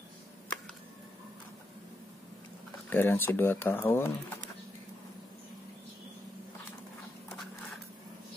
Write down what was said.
Garansi 2 tahun.